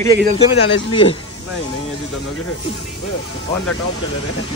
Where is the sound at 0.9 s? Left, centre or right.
Centre.